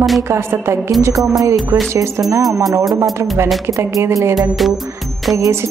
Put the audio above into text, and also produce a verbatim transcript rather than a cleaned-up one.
కాస్త తగ్గించుకోమని రిక్వెస్ట్ చేస్తున్నా మనోడు మాత్రం వెనక్కి తగ్గేది లేదంటూ తెగేసి.